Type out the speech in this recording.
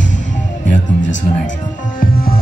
या तुम जसलो मेळटलो.